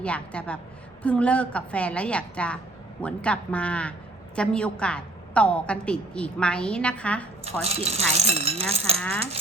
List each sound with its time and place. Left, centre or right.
0.0 s a woman's voice: centre
7.6 s speech: right
9.0 s a woman's voice: centre